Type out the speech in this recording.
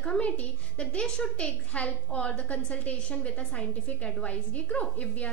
Committee, that they should take help or the consultation with a scientific advisory group if we are